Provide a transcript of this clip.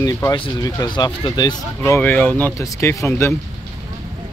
Any prices, because after this probably I will not escape from them.